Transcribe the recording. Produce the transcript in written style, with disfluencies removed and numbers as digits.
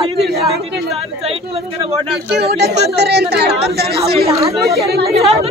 ಸೈಟ್ಗೋಸ್ಕರ ಓಡಾಡ್ತಾರೆ. ಊಟ ತಿಂತಾರೆ ಅಂತ.